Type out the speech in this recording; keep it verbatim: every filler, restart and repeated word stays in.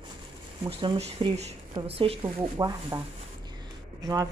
Mostrando os frios pra vocês que eu vou guardar. João.